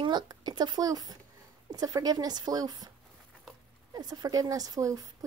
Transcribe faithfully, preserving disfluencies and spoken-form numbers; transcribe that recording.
Look, it's a floof. It's a forgiveness floof. It's a forgiveness floof.